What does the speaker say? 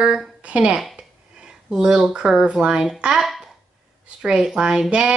Connect. Little curved line up, straight line down.